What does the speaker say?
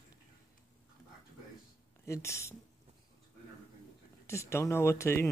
It's I just don't know what to even.